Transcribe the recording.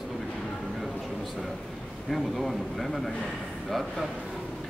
Objektivno informirati o čemu se radi. Imamo dovoljno vremena, ima kandidata.